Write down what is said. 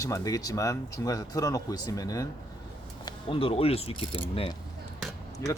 안 되겠지만 중간에서 틀어놓고 있으면은 온도를 올릴 수 있기 때문에. 이렇게.